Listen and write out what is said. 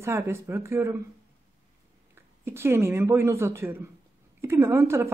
Serbest bırakıyorum. İki ilmeğimin boyunu uzatıyorum. İpimi ön tarafa